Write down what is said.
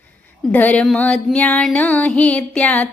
धर्मज्ञान हे त्या.